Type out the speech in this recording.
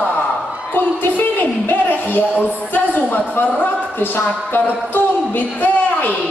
كنت فين امبارح يا أستاذ وما اتفرجتش على الكرتون بتاعي؟